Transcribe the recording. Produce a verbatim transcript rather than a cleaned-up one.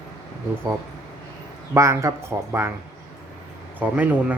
ดูขอบบางครับขอบบาง ขอบไม่นูนนะ